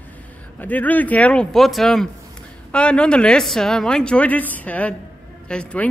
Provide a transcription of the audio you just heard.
I did really terrible, but nonetheless, I enjoyed it. As Dwayne.